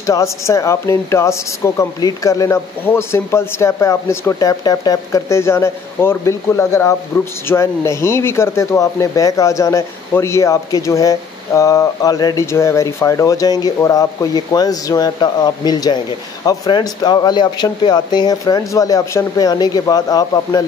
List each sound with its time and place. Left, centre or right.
0.0 s speech: centre